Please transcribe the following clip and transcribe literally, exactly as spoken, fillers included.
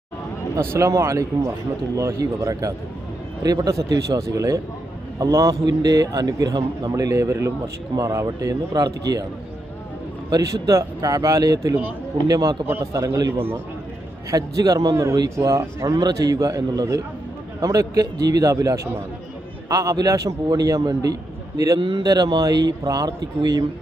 അസ്സലാമു അലൈക്കും വറഹ്മത്തുള്ളാഹി വബറകാതുഹു. പ്രിയപ്പെട്ട സത്യവിശ്വാസികളെ, അള്ളാഹുവിന്റെ അനുഗ്രഹം നമ്മളിലേവരിലും വർഷിക്കുമാറാവട്ടെ എന്ന് പ്രാർത്ഥിക്കുകയാണ്. പരിശുദ്ധ കാബാലയത്തിലും പുണ്യമാക്കപ്പെട്ട സ്ഥലങ്ങളിൽ വന്ന് ഹജ്ജ് കർമ്മം നിർവഹിക്കുക, ഉംറ ചെയ്യുക എന്നുള്ളത് നമ്മുടെയൊക്കെ ജീവിതാഭിലാഷമാണ്. ആ അഭിലാഷം പൂവണിയാൻ വേണ്ടി നിരന്തരമായി പ്രാർത്ഥിക്കുകയും.